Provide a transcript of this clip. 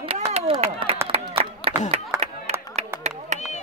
Bravo!